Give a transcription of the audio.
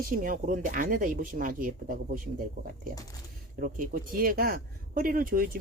하시면 그런데 안에다 입으시면 아주 예쁘다고 보시면 될 것 같아요. 이렇게 입고 뒤에가 허리를 조여주면.